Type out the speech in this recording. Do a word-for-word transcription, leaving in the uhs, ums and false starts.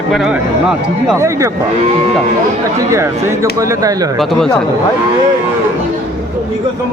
না, ঠিকই আছে। এই দেখো, ঠিক আছে, এই কইলে তাইলে হয়। কত বলছেন? ভাই।